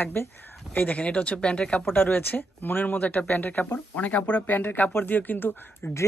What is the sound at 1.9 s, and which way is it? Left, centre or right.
Speech, left.